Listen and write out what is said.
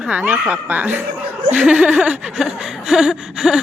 หาแนวขอบปาก